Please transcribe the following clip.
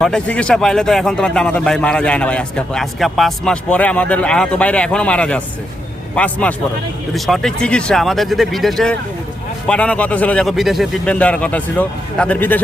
সঠিক চিকিৎসা পাইলে তো এখন তোমার আমাদের ভাই মারা যায় না ভাই। আজকে আজকে 5 মাস পরে আমাদের আহত ভাইরা এখনো মারা যাচ্ছে, 5 মাস পরে। যদি সঠিক চিকিৎসা আমাদের যদি বিদেশে পাঠানোর কথা ছিল, যখন বিদেশে ট্রিটমেন্ট দেওয়ার কথা ছিল, তাদের বিদেশে।